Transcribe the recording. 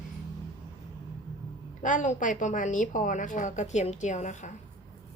ราดลงไปประมาณนี้พอนะคะกระเทียมเจียวนะคะ